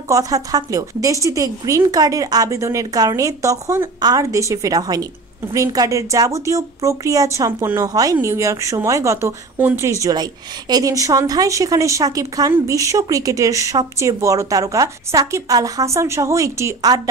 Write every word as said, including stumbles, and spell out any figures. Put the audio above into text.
কথা থাকলেও দেশটিতে গ্রিন কার্ডের আবেদনের কারণে তখন আর দেশে ফেরা হয়নি। গ্রিন কার্ডের যাবতীয় প্রক্রিয়া সম্পন্ন হয় নিউ ইয়র্ক সময় গত উনত্রিশ জুলাই। এদিন সন্ধ্যায় সেখানে শাকিব খান বিশ্ব ক্রিকেটের সবচেয়ে বড় তারকা সাকিব আল হাসান সহ একটি আড্ডা।